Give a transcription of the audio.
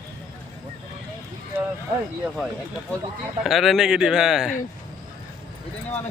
ইয়ে হয়, একটা পজিটিভ। এটা নেগেটিভ, হ্যাঁ। এটা নিয়ে।